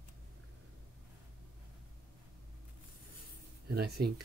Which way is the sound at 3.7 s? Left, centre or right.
Right.